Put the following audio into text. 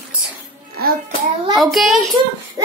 Okay.